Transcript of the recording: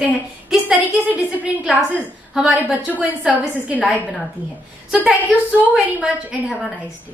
हैं किस तरीके से डिसिप्लिन क्लासेस हमारे बच्चों को इन सर्विसेज के लायक बनाती हैं। So thank you so very much and have a nice day.